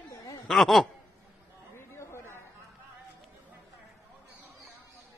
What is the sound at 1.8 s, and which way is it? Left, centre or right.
Chatter, left.